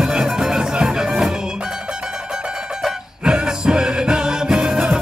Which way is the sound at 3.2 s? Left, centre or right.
Centre.